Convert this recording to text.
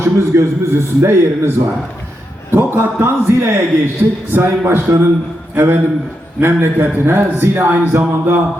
Başımız gözümüz üstünde yeriniz var. Tokat'tan Zile'ye geçtik. Sayın Başkan'ın efendim memleketine. Zile aynı zamanda